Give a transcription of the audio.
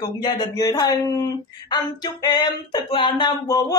Cùng gia đình người thân. Anh chúc em thật là number one.